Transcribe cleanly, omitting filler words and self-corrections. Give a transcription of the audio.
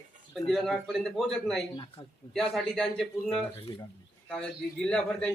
पण दिव्यांगापर्यंत पोहोचत नाही. त्यासाठी त्यांचे पूर्ण जिल्हाभर.